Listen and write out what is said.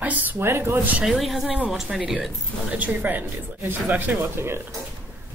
I swear to God, Shaylee hasn't even watched my video. It's not a true friend, is it? She's actually watching it.